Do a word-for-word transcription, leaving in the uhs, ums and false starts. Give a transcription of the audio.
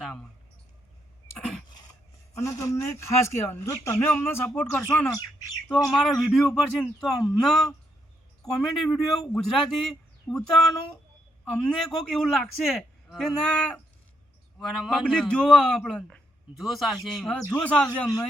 અને તમને ખાસ કહેવાનું, જો તમે અમને સપોર્ટ કરશો ને તો અમારા વિડીયો ઉપર છે ને તો અમને કોમેડી વિડીયો ગુજરાતી ઉતારવાનું અમને કોઈક એવું લાગશે કે ના, પબ્લિક જોવે આપણને. જોશ આવશે એમ. હા, જોશ આવશે અમને.